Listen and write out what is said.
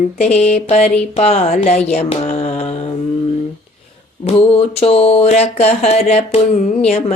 ते परिपालय माम्. भूचोरकहर पुण्यम.